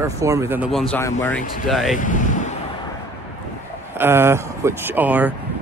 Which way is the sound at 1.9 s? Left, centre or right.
Left.